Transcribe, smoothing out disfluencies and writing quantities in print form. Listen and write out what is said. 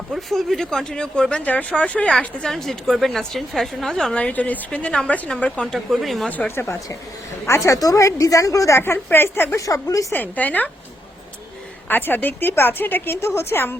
Full video continue করবেন। যারা সরাসরি আসতে চান ভিজিট করবেন নাসরিন ফ্যাশন হাউস। অনলাইনের জন্য স্ক্রিনে নাম্বার আছে, নাম্বার কন্ট্যাক্ট করবেন, ইমো হোয়াটসঅ্যাপ আছে। আচ্ছা, তো ভাই ডিজাইনগুলো দেখান, প্রাইস থাকবে সবগুলোই সেম, তাই না? আচ্ছা, দেখতেই পাচ্ছেন এটা কিন্তু হচ্ছে।